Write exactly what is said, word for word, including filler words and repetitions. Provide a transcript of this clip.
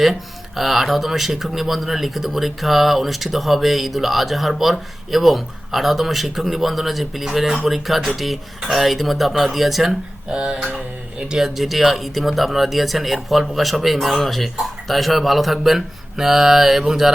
আঠারোতম শিক্ষক নিবন্ধনের লিখিত পরীক্ষা অনুষ্ঠিত হবে ঈদুল আজহার পর এবং আঠারোতম শিক্ষক নিবন্ধনের যে প্রিলিমিনারি পরীক্ষা যেটি ইতিমধ্যে আপনারা দিয়েছেন, এটি যেটি ইতিমধ্যে আপনারা দিয়েছেন, এর ফল প্রকাশ হবে এই মে মাসে। তাই সবাই ভালো থাকবেন এবং যারা।